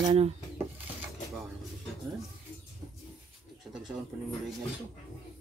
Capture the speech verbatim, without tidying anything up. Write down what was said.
Ano? Ba, ano siya tanan? Sa tagsaon pa nimo daig to.